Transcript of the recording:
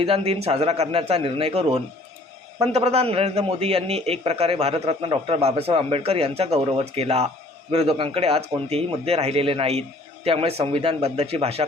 संविधान दिन साजरा करण्याचा निर्णय करून पंतप्रधान नरेंद्र मोदी यांनी एक प्रकारे भारतरत्न डॉक्टर बाबासाहेब आंबेडकर यांचा गौरवच केला. विरोधकांकडे आज कोणतेही मुद्दे राहिलेले नाहीत, त्यामुळे संविधानबद्दलची भाषा.